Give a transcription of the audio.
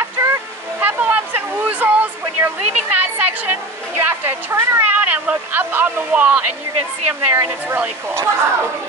After Heffalumps and Woozles, when you're leaving that section, you have to turn around and look up on the wall, and you can see them there, and it's really cool.